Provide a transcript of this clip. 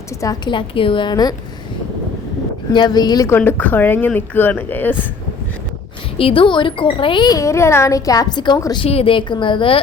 ചാക്കിലാക്കുകയാണ്. ഞാൻ വെയിൽ കൊണ്ട് കുഴഞ്ഞു നിൽക്കുകയാണ് ഗൈസ്. ഇത് ഒരു കുറേ ഏരിയയിലാണ് ഈ ക്യാപ്സിക്കം കൃഷി ചെയ്തേക്കുന്നത്.